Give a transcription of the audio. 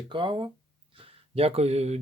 Цікаво. Дякую.